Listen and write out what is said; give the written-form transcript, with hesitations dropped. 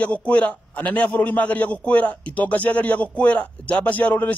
Gũkwĩra, anene a bũrũri mageria gũkwĩra, itonga ciageria gũkwĩra, njamba cia rũrĩrĩ.